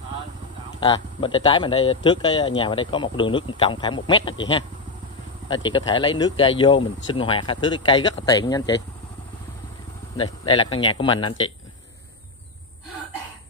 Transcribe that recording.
À, bên tay trái mình đây, trước cái nhà mình đây có một đường nước rộng khoảng 1 mét anh chị ha. Anh chị có thể lấy nước ra vô mình sinh hoạt hay tưới cây rất là tiện nha anh chị. Đây là căn nhà của mình anh chị.